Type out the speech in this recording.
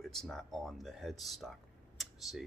It's not on the headstock. See?